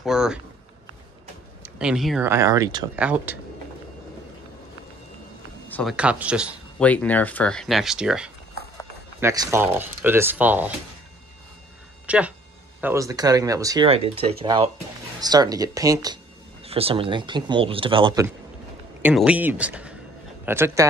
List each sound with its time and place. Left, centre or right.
0.0 s a sound: centre
1.6 s speech: centre
5.7 s speech: centre
12.1 s speech: centre